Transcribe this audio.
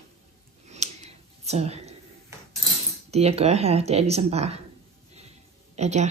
Så det jeg gør her, det er ligesom bare, at jeg